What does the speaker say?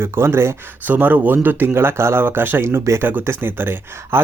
ಅಂದರೆ ಸುಮಾರು ಒಂದು ತಿಂಗಳ ಕಾಲಾವಕಾಶ ಇನ್ನೂ ಬೇಕಾಗುತ್ತೆ ಸ್ನೇಹಿತರೆ.